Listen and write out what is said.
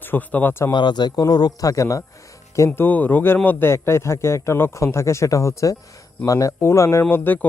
সুস্থ বাচ্চা মারা যায়, কোনো রোগ থাকে না। কিন্তু রোগের মধ্যে একটাই থাকে, একটা লক্ষণ থাকে, সেটা হচ্ছে মানে উলানের মধ্যে।